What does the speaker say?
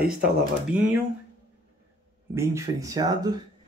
Aí está o lavabinho, bem diferenciado.